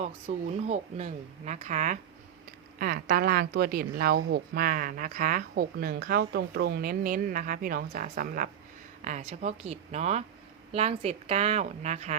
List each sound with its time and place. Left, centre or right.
0.0 s a woman's voice: right